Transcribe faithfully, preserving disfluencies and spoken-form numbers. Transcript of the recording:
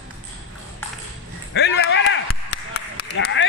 حلو يا ولا. لعيب.